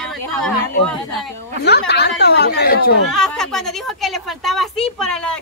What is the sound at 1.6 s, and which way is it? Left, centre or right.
Speech, left.